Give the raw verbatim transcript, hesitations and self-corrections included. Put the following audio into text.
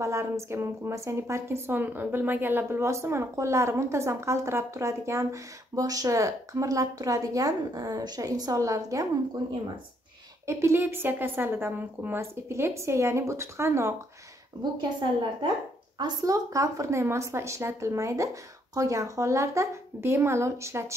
Larimizga mumkin emas. Ya'ni Parkinson bilmaganlar bilib olsin, mana qo'llari muntazam qaltirab turadigan, boshi qimirlab turadigan o'sha insonlarga mumkin emas. Epilepsiya kasalida mumkin emas. Epilepsiya ya'ni bu tutqanoq. Bu kasallarda aslo камфорное масло ishlatilmaydi. Qolgan hollarda bemalol ishlatish.